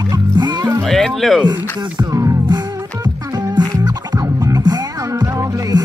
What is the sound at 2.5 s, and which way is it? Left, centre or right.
Music, right.